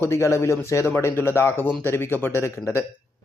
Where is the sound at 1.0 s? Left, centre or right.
Left.